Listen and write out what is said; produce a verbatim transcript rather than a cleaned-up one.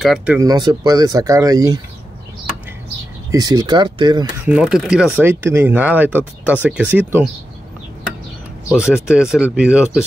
Cárter no se puede sacar de allí. Y si el cárter no te tira aceite ni nada y está, está sequecito, pues este es el video especial.